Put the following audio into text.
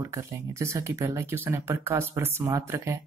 कर लेंगे। जैसा कि पहला क्वेश्चन है, प्रकाश वर्ष मात्रक है।